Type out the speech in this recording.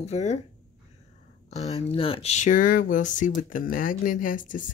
I'm not sure. We'll see what the magnet has to say.